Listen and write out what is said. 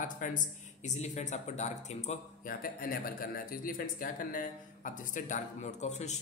Friends easily friends आपको dark theme को यहाँ पे एनेबल करना है। तो इजीली फ्रेंड्स क्या करना है, आप जैसे डार्क मोड का ऑप्शन।